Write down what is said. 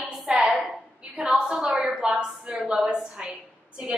Being said, you can also lower your blocks to their lowest height to get